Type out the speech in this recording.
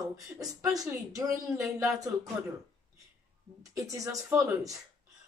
Especially during Laylatul Qadr. It is as follows.